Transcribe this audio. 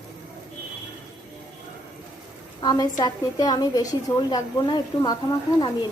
আমের চাটনিতে আমি বেশি ঝোল রাখবো না, একটু মাখা মাখা নামিয়ে।